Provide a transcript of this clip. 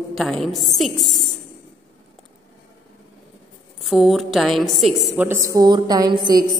Times 6. 4 times 6. What is 4 times 6?